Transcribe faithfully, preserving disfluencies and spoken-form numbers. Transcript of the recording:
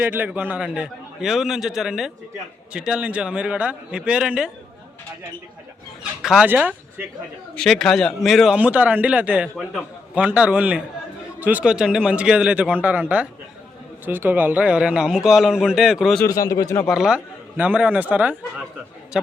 రేట్లకి కొన్నారండి. ఏ ఊరు నుంచి వచ్చారండి? చిట్యాల నుంచేనా మీరు కూడా? మీ పేరండి? ఖాజా, షేక్ ఖాజా. మీరు అమ్ముతారా అండి లేకపోతే కొంటారు ఓన్లీ? చూసుకోవచ్చండి, మంచి గేదెలు అయితే కొంటారంట. చూసుకోగలరా? ఎవరైనా అమ్ముకోవాలనుకుంటే క్రోసూరు సంతకు వచ్చినా పర్లా. నెంబర్ ఏమైనా ఇస్తారా?